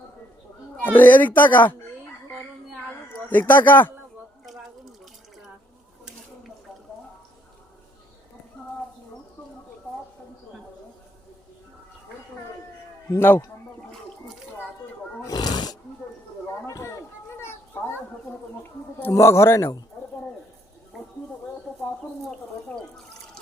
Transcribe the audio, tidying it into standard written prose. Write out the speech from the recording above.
আমি এদিক তাকা, এদিক তাকা। নাও। মগ হরাই নাও।